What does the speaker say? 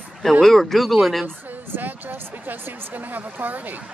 And we were Googling him. His address because he was going to have a party.